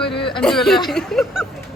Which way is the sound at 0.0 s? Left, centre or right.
Centre.